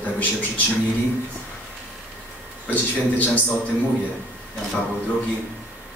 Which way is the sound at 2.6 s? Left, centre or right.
Left.